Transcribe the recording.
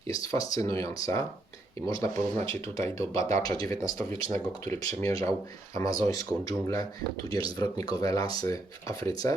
Jest fascynująca i można porównać je tutaj do badacza XIX-wiecznego, który przemierzał amazońską dżunglę, tudzież zwrotnikowe lasy w Afryce.